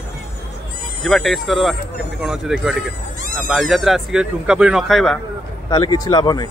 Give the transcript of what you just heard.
ଯିବା, ଟେଷ୍ଟ କରିଦେବା କେମିତି କ'ଣ ଅଛି ଦେଖିବା ଟିକେ। ଆଉ ବାଲିଯାତ୍ରା ଆସିକି ଠୁଙ୍କା ପୁରୀ ନ ଖାଇବା ତାହେଲେ କିଛି ଲାଭ ନାହିଁ।